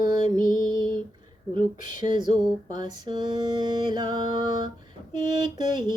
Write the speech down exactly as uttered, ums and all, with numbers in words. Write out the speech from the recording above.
मी वृक्ष जोपासला एकही.